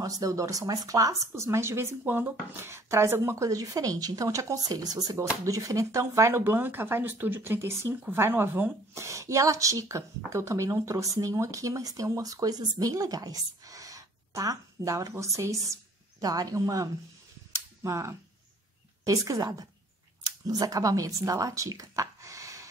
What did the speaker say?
Esmalte da Eudora são mais clássicos, mas de vez em quando traz alguma coisa diferente. Então, eu te aconselho, se você gosta do diferentão, vai no Blanca, vai no Estúdio 35, vai no Avon. E a Latika, que eu também não trouxe nenhum aqui, mas tem umas coisas bem legais, tá? Dá pra vocês darem uma pesquisada nos acabamentos da Latika, tá?